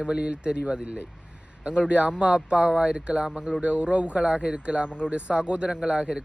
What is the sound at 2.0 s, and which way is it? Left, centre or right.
Speech, right.